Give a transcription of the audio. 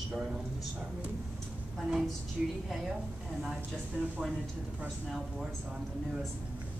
Start on this side. My name's Judy Hale, and I've just been appointed to the Personnel Board, so I'm the newest member.